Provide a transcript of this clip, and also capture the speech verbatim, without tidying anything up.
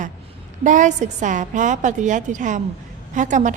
ได้ศึกษาพระปริยัติธรรม พระกรรม